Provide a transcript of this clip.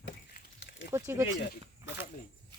কচি কচি। ব্যাপার নেই।